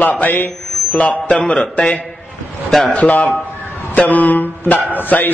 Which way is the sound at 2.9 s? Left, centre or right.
Left.